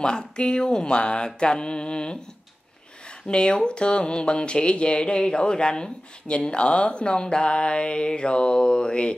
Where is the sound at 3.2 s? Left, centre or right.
Left.